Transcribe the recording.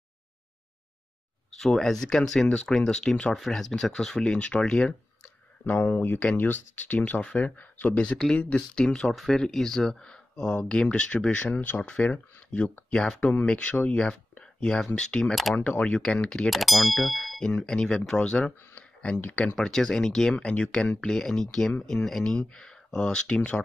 So as you can see in the screen, the Steam software has been successfully installed here. Now you can use Steam software. So basically this Steam software is a game distribution software. You have to make sure you have Steam account, or you can create account in any web browser, and you can purchase any game and you can play any game in any Steam software.